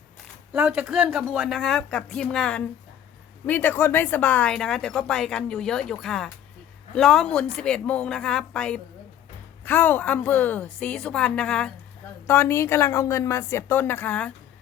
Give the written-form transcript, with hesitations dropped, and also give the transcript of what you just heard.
เราจะเคลื่อนขบวนนะคะ กับทีมงาน มีแต่คนไม่สบายนะคะ แต่ก็ไปกันอยู่เยอะอยู่ค่ะ ล้อหมุน 11 โมงนะคะ ไปเข้าอำเภอศรีสุพรรณนะคะ ตอนนี้กำลังเอาเงินมาเสียบต้นนะคะ